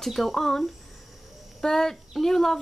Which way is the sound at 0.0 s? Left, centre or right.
Centre.